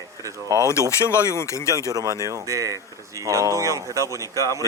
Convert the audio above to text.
그래서 아, 근데 옵션 가격은 굉장히 저렴하네요. 네, 그래서 이 연동형 되다 보니까 아무래도.